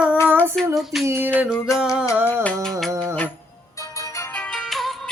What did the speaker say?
ఆశలు తీరెనుగా.